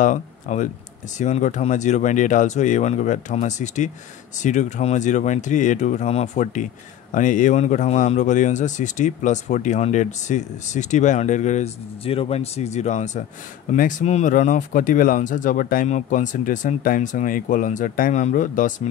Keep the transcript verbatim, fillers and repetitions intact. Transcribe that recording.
अब सी वानको ठाउँमा zero point at हाल्छु ए वानको ठाउँमा सिक्सटी सी टूको ठाउँमा zero point three ए टूको ठाउँमा फोर्टी अनि ए वानको ठाउँमा हाम्रो कति हुन्छ sixty plus forty hundred sixty by hundred गरेर zero point six zero आउँछ। Maximum run of कति बेला हुन्छ? जब time of concentration टाइमसँग equal हुन्छ। टाइम हाम्रो दस मिनट।